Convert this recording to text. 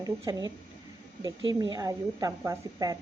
ทุกชนิด เด็กที่มีอายุต่ำกว่า 18